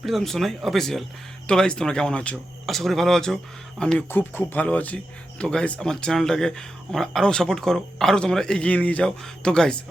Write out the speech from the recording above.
Pritam Sonai official. তো guys, তোমরা কেমন আছো? আশা করি ভালো আছো। আমি খুব খুব ভালো আছি। তো গাইজ, আমার চ্যানেলটাকে আমরা আরও সাপোর্ট করো, আরও তোমরা এগিয়ে নিয়ে যাও। তো গাইজ।